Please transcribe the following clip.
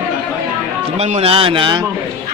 Tikman mo na, Ana.